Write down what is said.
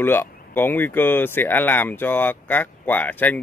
Lượng có nguy cơ sẽ làm cho các quả chanh.